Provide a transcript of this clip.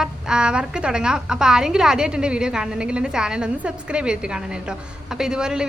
Work തുടങ്ങാം. അപ്പോൾ ആരെങ്കിലും ആദ്യമായിട്ട് എന്റെ വീഡിയോ കാണുന്നുണ്ടെങ്കിൽ എന്റെ ചാനൽ ഒന്ന് സബ്സ്ക്രൈബ് ചെയ്തിട്ട് കാണണം കേട്ടോ. അപ്പോൾ ഇതുപോലുള്ള